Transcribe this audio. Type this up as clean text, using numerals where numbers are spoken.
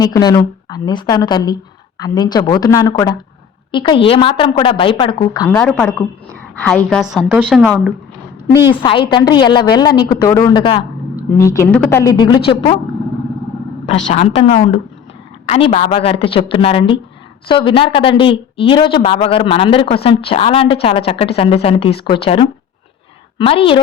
నీకు నేను అందిస్తాను తల్లి, అందించబోతున్నాను కూడా. ఇక ఏమాత్రం కూడా భయపడకు, కంగారు పడకు, హాయిగా సంతోషంగా ఉండు. నీ సాయి తండ్రి ఎల్లవెల్ల నీకు తోడు ఉండగా నీకెందుకు తల్లి దిగులు చెప్పు, ప్రశాంతంగా ఉండు అని బాబాగారితో చెప్తున్నారండి. సో విన్నారు కదండి, ఈరోజు బాబాగారు మనందరి కోసం చాలా అంటే చాలా చక్కటి సందేశాన్ని తీసుకొచ్చారు. మరి ఈరోజు